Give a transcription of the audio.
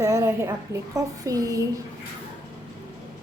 तयार आहे आपली कॉफी.